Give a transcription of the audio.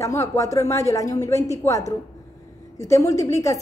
Estamos a 4 de mayo del año 2024. Si usted multiplica